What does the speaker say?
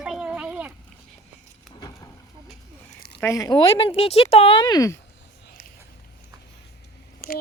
ไปยังไงเนี่ย ไปหาโอ้ยมันมีขี้ตม